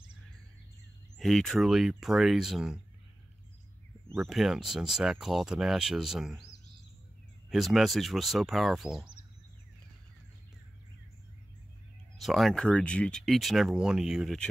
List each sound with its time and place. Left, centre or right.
1.1 s speech: centre
4.1 s speech: centre
12.2 s speech: centre